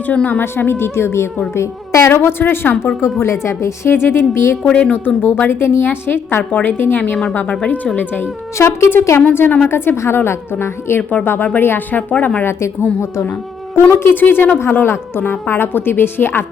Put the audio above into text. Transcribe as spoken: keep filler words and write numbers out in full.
জন্য আমার স্বামী দ্বিতীয় বিয়ে করবে, তেরো বছরের সম্পর্ক ভুলে যাবে। সে যেদিন বিয়ে করে নতুন বউ বাড়িতে নিয়ে আসে, তার পরের দিনই আমি আমার বাবার বাড়ি চলে যাই। সবকিছু কেমন যেন আমার কাছে ভালো লাগতো না। এরপর বাবার বাড়ি আসার পর আমার রাতে ঘুম হতো না, কোনো কিছুই যেন ভালো লাগতো না। পাড়া প্রতিবেশী।